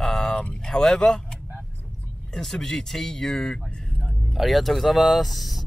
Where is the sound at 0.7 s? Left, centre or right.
Centre.